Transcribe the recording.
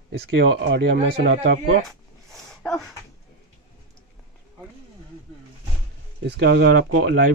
इसकी ऑडियो मैं सुनाता हूँ आपको। इसका अगर आपको लाइव।